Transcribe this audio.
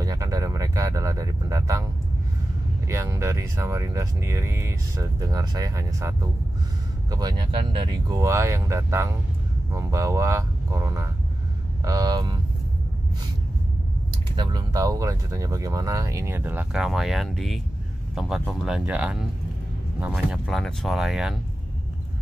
Kebanyakan dari mereka adalah dari pendatang. Yang dari Samarinda sendiri sedengar saya hanya satu. Kebanyakan dari Goa yang datang membawa corona. Kita belum tahu kelanjutannya bagaimana. Ini adalah keramaian di tempat pembelanjaan namanya Planet Swalayan.